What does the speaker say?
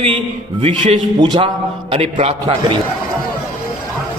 વિશેષ પૂજા અને પ્રાર્થના કરી.